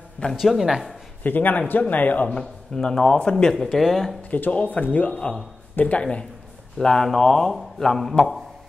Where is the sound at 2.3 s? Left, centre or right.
Centre.